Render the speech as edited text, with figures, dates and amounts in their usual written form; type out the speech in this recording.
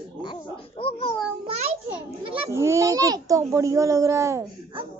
वो वाइट है, मतलब ये कितना बढ़िया लग रहा है।